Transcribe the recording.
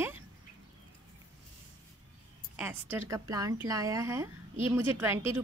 ester का plant लाया है, ये मुझे 20